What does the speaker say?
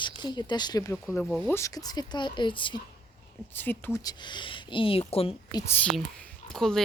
Я теж люблю, коли волошки цвітуть і ці. Коли.